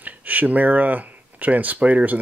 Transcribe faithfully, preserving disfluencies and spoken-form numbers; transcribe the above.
Chimera, giant spiders, and